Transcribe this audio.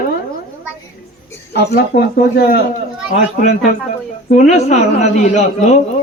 आपला कोणतोच आजपर्यंत कोणच सारो ना दिलो आपलो.